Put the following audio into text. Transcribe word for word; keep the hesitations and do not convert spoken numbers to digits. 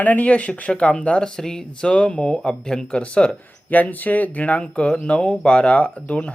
माननीय शिक्षक आमदार श्री ज मो अभ्यंकर सर यांचे दिनांक नऊ बारा दोन.